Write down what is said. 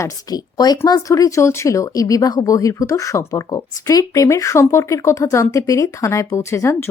তার স্ত্রী। কয়েক মাস ধরেই চলছিল এই বিবাহ বহির্ভূত সম্পর্ক। স্ত্রীর প্রেমের সম্পর্কের কথা জানতে পেরে থানায় পৌঁছে যান।